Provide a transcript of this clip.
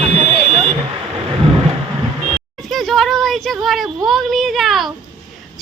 আজকে জড়ো হয়েছে ঘরে, ভোগ নিয়ে যাও।